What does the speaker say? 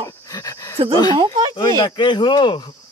Chwdu hmu ko chi. Oi, na ke hu.